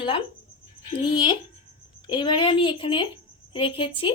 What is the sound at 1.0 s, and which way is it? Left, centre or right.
A woman's voice, centre.